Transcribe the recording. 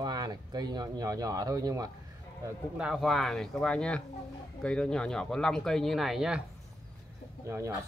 Hoa này, cây nhỏ nhỏ, nhỏ thôi nhưng mà cũng đã hoa này các bác nhá. Cây nó nhỏ nhỏ có 5 cây như này nhá, nhỏ nhỏ.